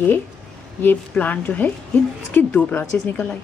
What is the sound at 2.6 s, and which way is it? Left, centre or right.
Speech, left.